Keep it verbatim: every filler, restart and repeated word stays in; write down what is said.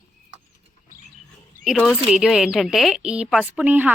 ఈరోజు వీడియో ఏంటంటే ఈ పసుపుని.